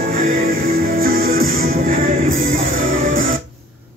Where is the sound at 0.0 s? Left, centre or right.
Right.